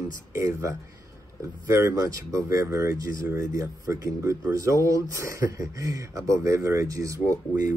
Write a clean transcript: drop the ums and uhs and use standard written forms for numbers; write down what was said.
Ever. Very much above average is already a freaking good result. Above average is what we